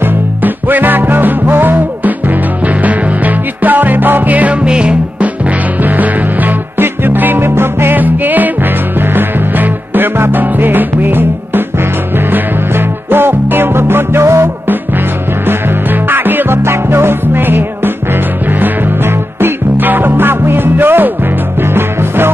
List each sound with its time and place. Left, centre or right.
0.4 s music: right
4.6 s music: right
5.2 s music: right
6.8 s music: right
7.9 s music: right
14.7 s music: right
16.6 s music: right